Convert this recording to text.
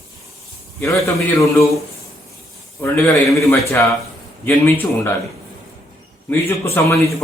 29/2/2008 మధ్య జన్మించి ఉండాలి. మ్యూజిక్కు సంబంధించి.